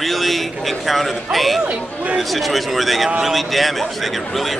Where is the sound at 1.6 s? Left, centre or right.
Right.